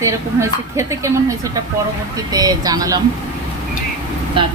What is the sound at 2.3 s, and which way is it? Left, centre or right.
Speech, centre.